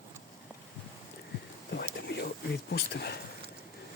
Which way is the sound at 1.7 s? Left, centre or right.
Left.